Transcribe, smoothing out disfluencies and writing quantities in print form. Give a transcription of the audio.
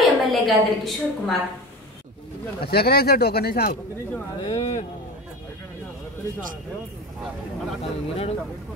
MLA Gadari Kishore Kumar. ఒక నిమిషం.